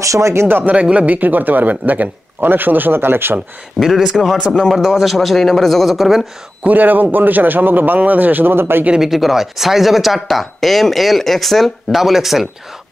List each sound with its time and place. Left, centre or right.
0.0 s speech: right
0.7 s speech: right
3.8 s speech: centre
4.5 s speech: centre
4.7 s speech: centre
6.6 s speech: right
8.9 s speech: centre